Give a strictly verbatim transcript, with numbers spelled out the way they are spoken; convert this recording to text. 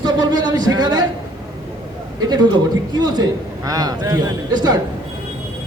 বলবেন, আমি সেখানে এটা ঢুকাবো, ঠিক কি বলছে? হ্যাঁ। স্টার্ট।